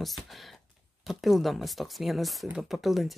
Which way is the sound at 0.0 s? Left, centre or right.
Centre.